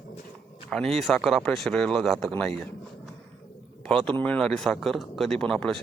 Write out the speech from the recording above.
आणि ही साखर आपल्या शरीराला घातक नाही आहे. फळातून मिळणारी साखर कधी पण आपल्या.